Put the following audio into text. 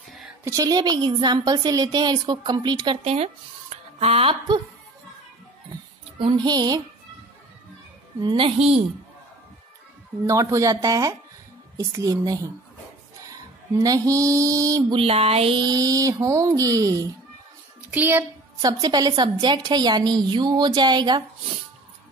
तो चलिए अब एक एग्जाम्पल से लेते हैं, इसको कंप्लीट करते हैं। आप उन्हें नहीं, नॉट हो जाता है इसलिए नहीं, नहीं बुलाए होंगे। क्लियर? सबसे पहले सब्जेक्ट है यानी यू हो जाएगा।